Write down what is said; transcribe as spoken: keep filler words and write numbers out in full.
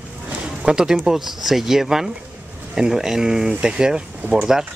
¿Cuánto tiempo se llevan en, en tejer o bordar?